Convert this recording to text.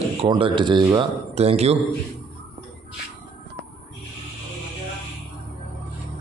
Contact ചെയ്യുക. Thank you.